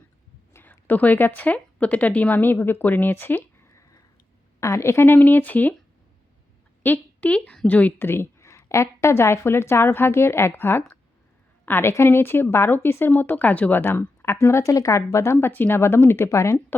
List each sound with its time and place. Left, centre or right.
0.5 s a woman's voice: left
3.8 s sniff: left
4.6 s a woman's voice: left
6.8 s a woman's voice: centre
14.3 s a woman's voice: left